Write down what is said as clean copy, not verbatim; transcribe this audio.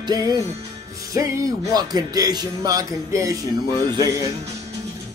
In to see what condition my condition was in.